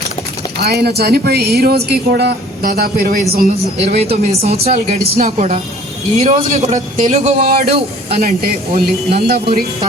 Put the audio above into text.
ఆయన చనిపోయి ఈ రోజుకి కూడా దాదాపు 29 సంవత్సరాలు గడిచినా కూడా ఈ రోజుకి కూడా తెలుగువాడు అని అంటే ఓన్లీ నందమూరి.